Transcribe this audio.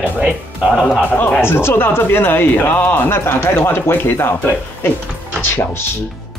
讲说，哎，然后他说好，他只做到这边而已哦，那打开的话就不会 K 到。对，哎，巧思。